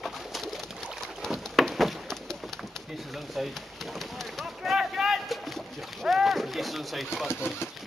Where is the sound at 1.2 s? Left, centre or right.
Centre.